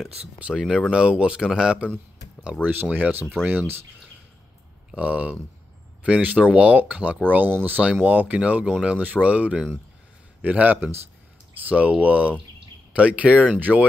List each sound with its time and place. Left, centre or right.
0.0 s speech: centre
2.6 s speech: right
4.9 s speech: right